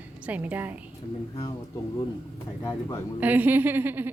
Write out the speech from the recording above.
ใส่ไม่ได้ มันเป็นห้าวตรงรุ่นใส่ได้หรือเปล่าไม่รู้